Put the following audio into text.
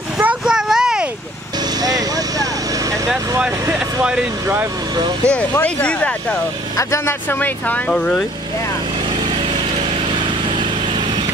Broke my leg! Hey, what's that? And that's why I didn't drive them, bro. Here, they do that though. I've done that so many times. Oh, really? Yeah.